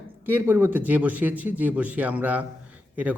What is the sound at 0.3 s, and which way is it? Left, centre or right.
A man's voice, centre.